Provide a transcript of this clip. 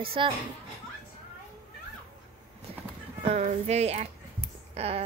This up. Very.